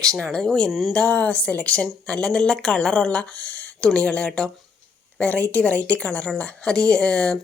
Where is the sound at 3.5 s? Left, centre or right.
Left.